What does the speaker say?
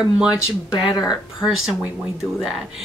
A much better person when we do that.